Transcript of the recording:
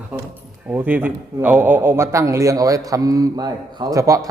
โอ้ที่เอามาตั้งเรียงเอาไว้ทำ ไม่เขา เฉพาะ